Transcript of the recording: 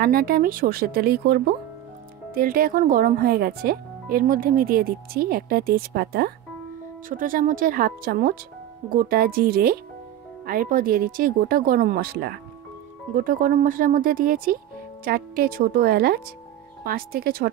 রান্নাটা আমি সর্ষের তেলেই করব। তেলটা এখন গরম হয়ে গেছে। এর মধ্যে আমি দিয়ে দিচ্ছি একটা তেজপাতা, ছোটো চামচের হাফ চামচ গোটা জিরে, আর এরপর দিয়ে দিচ্ছি গোটা গরম মশলা। গোটা গরম মশলার মধ্যে দিয়েছি 4টে ছোটো এলাচ, 5 থেকে 6টা।